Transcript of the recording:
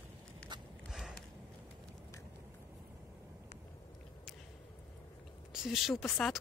Совершил посадку.